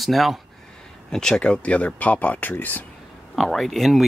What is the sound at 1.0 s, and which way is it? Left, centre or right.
Speech, centre.